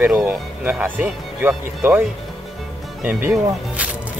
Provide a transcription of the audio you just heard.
Pero no es así. Yo aquí estoy en vivo.